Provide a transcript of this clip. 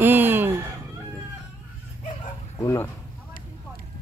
Kuna.